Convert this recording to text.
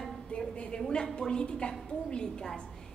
Desde unas políticas públicas.